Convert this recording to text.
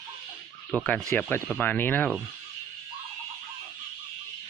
ตัวการเสียบก็จะประมาณนี้นะครับผม